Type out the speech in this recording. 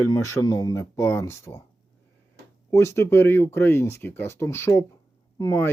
Вельмишановне панство. Ось тепер і український Custom Shop має.